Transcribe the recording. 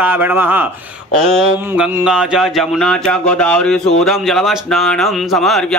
नमः। ओम गंगा च जमुना च गोदावरी सूदम जलमस्नानं समर्पयामि।